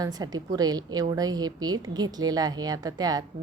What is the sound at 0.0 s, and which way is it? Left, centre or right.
A woman's voice, centre.